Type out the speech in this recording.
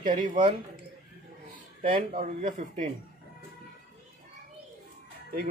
Carry 1 10 और 15। एक।